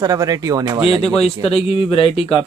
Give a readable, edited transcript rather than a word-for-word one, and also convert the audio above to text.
सारा वैरायटी होने वाला है। ये देखो इस तरह की भी वैरायटी काफी।